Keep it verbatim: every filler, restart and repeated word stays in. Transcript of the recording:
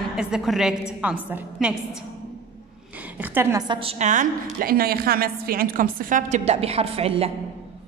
Is the correct answer. Next. اخترنا such an لأنه يا خامس في عندكم صفة بتبدأ بحرف علة.